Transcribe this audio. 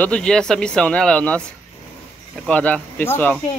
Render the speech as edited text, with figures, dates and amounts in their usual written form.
Todo dia essa missão, né, Léo? Nossa, acordar, pessoal.